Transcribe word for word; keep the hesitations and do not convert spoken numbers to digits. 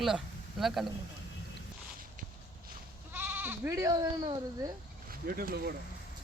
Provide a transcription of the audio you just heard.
இல்லை, நல்லா கண்டுக்க மாட்டோம். வீடியோ வேணும்னு வருது. யூடியூப்ல போடு.